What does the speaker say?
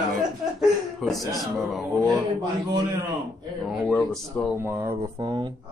Pussy smelling whore. What you going in on? On whoever stole my other phone.